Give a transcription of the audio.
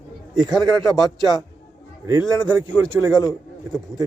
এখানকার একটা বাচ্চা রেল লাইনের ধারে কী করে চলে গেল, এ তো ভূতের।